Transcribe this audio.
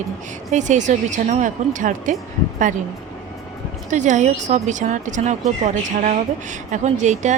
তাই সেই সব বিছানাও এখন ঝাড়তে পারিনি। তো যাই হোক, সব বিছানা টিছানা ওগুলো পরে ঝাড়া হবে। এখন যেইটা।